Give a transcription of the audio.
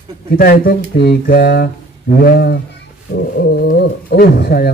Kita hitung 3, 2, sayang.